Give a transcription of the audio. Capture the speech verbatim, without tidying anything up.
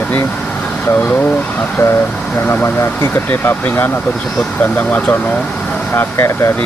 Jadi dahulu ada yang namanya Ki Gede Papringan atau disebut Bandang Wacono, kakek dari